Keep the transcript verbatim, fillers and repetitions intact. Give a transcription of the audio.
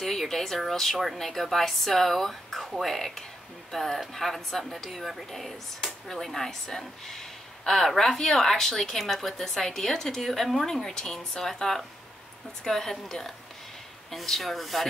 Do. Your days are real short and they go by so quick, but having something to do every day is really nice. And uh, Raphael actually came up with this idea to do a morning routine, so I thought, let's go ahead and do it and show everybody.